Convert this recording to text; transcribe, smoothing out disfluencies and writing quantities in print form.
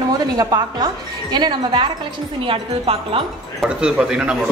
போது நீங்க பார்க்கலாம். ஏன்னா நம்ம வேற கலெக்ஷன்ஸ் நீ அடுத்தது பார்க்கலாம். அடுத்தது பார்த்தீங்கன்னா நம்மளோட.